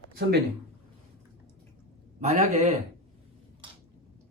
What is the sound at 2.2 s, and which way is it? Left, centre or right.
Speech, right.